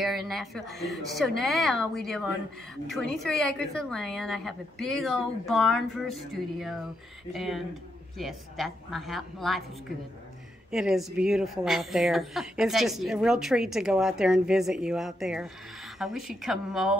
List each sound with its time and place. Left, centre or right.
0.0 s a woman's voice: centre